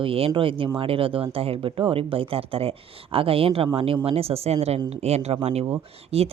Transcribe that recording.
ಏನರೋ ಇದು ನೀವು ಮಾಡಿರೋದು ಅಂತ ಹೇಳಿಬಿಟ್ಟು ಅವ್ರಿಗೆ ಬೈತಾ ಇರ್ತಾರೆ. ಆಗ ಏನ್ರಮ್ಮ ನೀವು ಮನೆ ಸೊಸೆ ಅಂದರೆ ಏನ್ರಮ್ಮ ನೀವು ಈ.